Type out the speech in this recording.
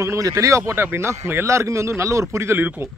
கொஞ்சம் தெளிவாக போட்டேன் அப்படின்னா உங்கள் எல்லாருக்குமே வந்து நல்ல ஒரு புரிதல் இருக்கும்.